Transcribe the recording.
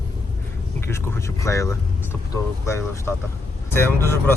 Кішку хоч обклеїли, стопудово обклеїли в Штатах. Це я вам дуже просто.